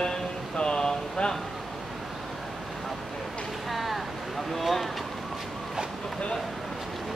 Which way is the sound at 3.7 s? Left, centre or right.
Centre.